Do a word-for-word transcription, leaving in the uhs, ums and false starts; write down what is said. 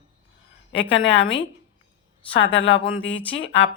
এখানে আমি সাদা লবণ দিয়েছি।